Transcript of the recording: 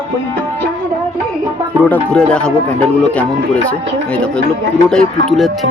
পুরোটা ঘুরে দেখাবো প্যান্ডেলগুলো কেমন করেছে। এই দেখো, এগুলো পুরোটাই পুতুলের থিম।